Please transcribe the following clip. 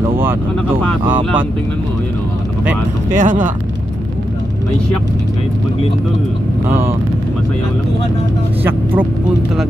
Dalawa, tatlo, apat. Nakapatong lang, tingnan mo, yun o, nakapatong. Kaya nga. May shock, eh, kahit maglindol. Oo. Masayaw lang. Shock proof po talaga.